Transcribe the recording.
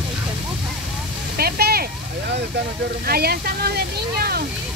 Pepe. Allá están los chorros. Allá están los de niños.